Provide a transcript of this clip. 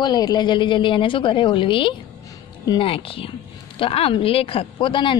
બોલે એટલે જલ્દી જલ્દી એને શું કરે? ઓલવી નાખીએ. તો આમ લેખક પોતાના